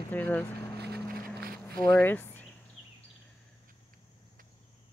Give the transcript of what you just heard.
Through those forests.